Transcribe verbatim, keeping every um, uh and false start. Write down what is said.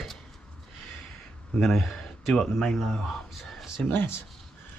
We're gonna do up the main lower arms. Simple as.